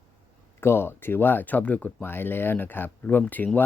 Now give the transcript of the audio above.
ก็ถือว่าชอบด้วยกฎหมายแล้วนะครับ รวมถึงว่า